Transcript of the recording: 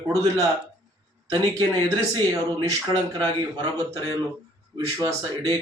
ಕೊಡುವುದಿಲ್ಲ. ತನಿಖೆಯನ್ನು ಎದುರಿಸಿ ಅವರು ನಿಷ್ಕಳಂಕರಾಗಿ ಹೊರಬರ್ತಾರೆ ಅನ್ನೋ ವಿಶ್ವಾಸ ಇಡೀ.